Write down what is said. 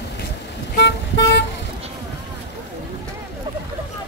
(no speech)